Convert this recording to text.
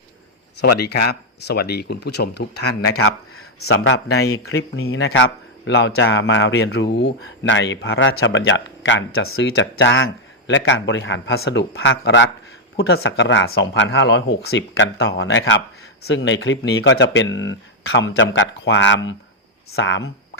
สวัสดีครับ สวัสดีคุณผู้ชมทุกท่านนะครับสำหรับในคลิปนี้นะครับ เราจะมาเรียนรู้ในพระราชบัญญัติการจัดซื้อจัดจ้าง และการบริหารพัสดุภาครัฐ พุทธศักราช 2560 กันต่อนะครับ ซึ่งในคลิปนี้ก็จะเป็นคำจำกัดความ 3